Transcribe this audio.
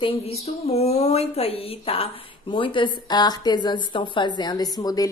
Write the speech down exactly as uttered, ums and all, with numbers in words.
Tem visto muito aí, tá? Muitas artesãs estão fazendo esse modelo.